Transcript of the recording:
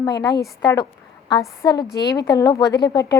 ఇస్తాడు, అస్సలు జీవితంలో వదిలిపెట్టడు.